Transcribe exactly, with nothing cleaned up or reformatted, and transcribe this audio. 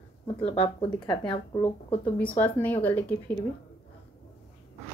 मतलब आपको दिखाते हैं, आप लोग को तो विश्वास नहीं होगा लेकिन फिर भी।